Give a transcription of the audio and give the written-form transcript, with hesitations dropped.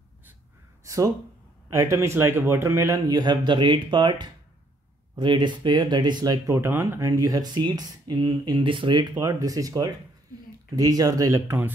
So atom is like a watermelon. You have the red part, red sphere, that is like proton, and you have seeds in this red part. This is called, these are the electrons.